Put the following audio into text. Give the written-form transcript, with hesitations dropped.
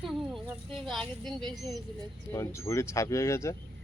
সবথেকে আগের দিন বেশি হয়েছিল। ঝুড়ি ছাপিয়ে গেছে।